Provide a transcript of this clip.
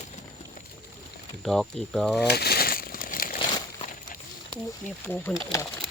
อีกดอก อีกดอก โอ้ แม่ปูเพิ่นออก